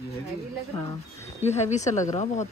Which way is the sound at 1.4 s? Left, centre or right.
Centre.